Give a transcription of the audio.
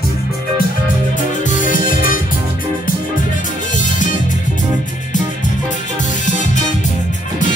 (no speech)